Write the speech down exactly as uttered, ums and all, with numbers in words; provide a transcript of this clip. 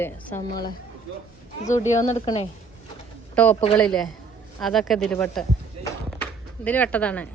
സമ്മളെ സുഡിയോന്ന് എടുക്കണേ ടോപ്പുകളില്ലേ, അതൊക്കെ ഇതിൽ പെട്ട ഇതിൽ പെട്ടതാണ്.